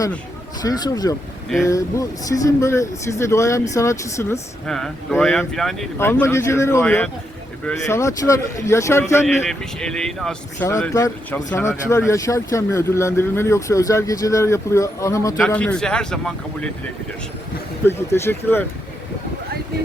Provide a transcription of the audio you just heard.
Şeyi soracağım. Ne? Bu sizin böyle, siz de doğayan bir sanatçısınız. He, duayen falan değilim. Ben çalışıyorum. Alma geceleri oluyor. Duayen, böyle Sanatçılar yaşarken mi? Elemiş, eleğini asmışlara Sanatçılar denir, çalışana denmez. yaşarken mi ödüllendirilmeli yoksa özel geceler yapılıyor, anama törenleri? Nakitse her zaman kabul edilebilir. Peki, teşekkürler.